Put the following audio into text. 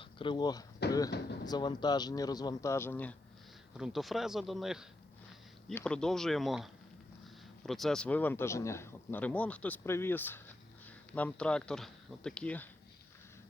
Крило при завантаженні, розвантаженні, ґрунтофреза до них. І продовжуємо процес вивантаження. От на ремонт хтось привіз нам трактор. От такі.